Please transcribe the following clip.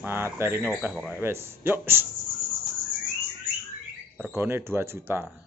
Materine oke pokoknya wis. Yuk. Regane 2 juta.